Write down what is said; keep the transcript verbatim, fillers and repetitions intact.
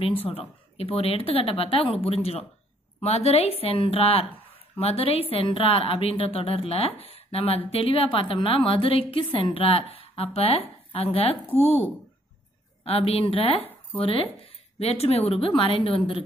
அப்படின்னு சொல்கிறோம். இப்போ ஒரு எடுத்துக்காட்டை பார்த்தா உங்களுக்கு புரிஞ்சிடும். மதுரை சென்றார், மதுரை சென்றார் அப்படின்ற தொடரில் நம்ம அது தெளிவாக பார்த்தோம்னா மதுரைக்கு சென்றார். அப்போ அங்கே கு அப்படின்ற ஒரு வேற்றுமை உருபு மறைந்து வந்திருக்கு.